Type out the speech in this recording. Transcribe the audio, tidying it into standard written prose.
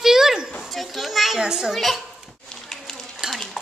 Food. To cook? Yeah, so. Cutting.